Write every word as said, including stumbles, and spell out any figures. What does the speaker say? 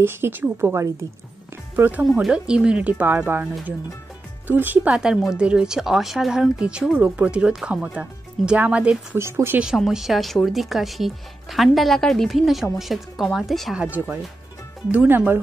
বেশ কিছু উপকারী দিক। প্রথম হলো ইমিউনিটি পাওয়ার বাড়ানোর জন্য। তুলসী পাতার মধ্যে রয়েছে অসাধারণ কিছু রোগ প্রতিরোধ ক্ষমতা, যা আমাদের ফুসফুসের সমস্যা, সর্দি কাশি, ঠান্ডা লাগার বিভিন্ন সমস্যা কমাতে সাহায্য করে। দু নম্বর।